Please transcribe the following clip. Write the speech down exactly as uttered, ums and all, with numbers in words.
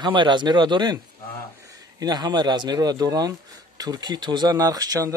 Ҳамаи размерҳоро дорен? Ина ҳамаи размерҳоро доранд. Туркӣ тоза, нархш чанда?